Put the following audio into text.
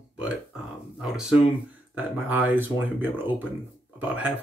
But I would assume that my eyes won't even be able to open about half.